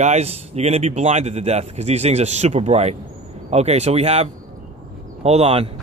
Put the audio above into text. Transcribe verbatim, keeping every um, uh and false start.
Guys, you're gonna be blinded to death because these things are super bright. Okay, so we have, hold on.